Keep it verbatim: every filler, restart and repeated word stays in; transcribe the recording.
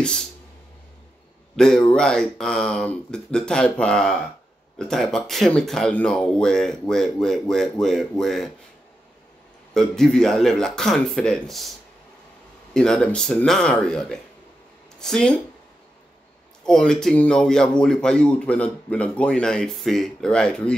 The right um the, the type of the type of chemical now where where where where where where uh, give you a level of confidence in a them scenario there. See? Only thing now, you have only for youth when not, when not going at it for the right reason.